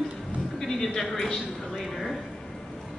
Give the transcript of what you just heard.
We're gonna need a decoration for later.